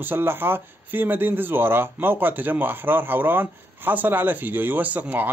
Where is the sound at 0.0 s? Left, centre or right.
Right.